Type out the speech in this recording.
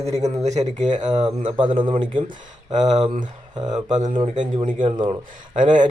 ചെയ്തിരിക്കുന്നത് ശരിക്ക് 11 മണിക്കും 11 മണിക്കും 5 മണിക്കാണെന്ന് തോന്നുന്നു. അങ്ങനെ.